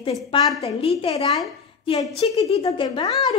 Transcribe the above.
Esta es parte literal y el chiquitito que va.